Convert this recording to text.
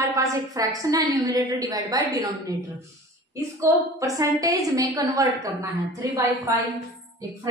हमारे पास एक फ्रैक्शन है, numerator divide by denominator, इसको परसेंटेज में कन्वर्ट करना है। 3/5 एक।